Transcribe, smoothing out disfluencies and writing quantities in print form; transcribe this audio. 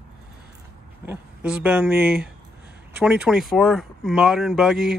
Yeah, this has been the 2024 modern buggy